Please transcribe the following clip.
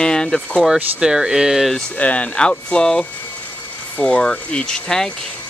And of course there is an outflow for each tank.